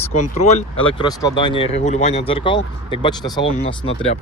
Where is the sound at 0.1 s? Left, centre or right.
Centre.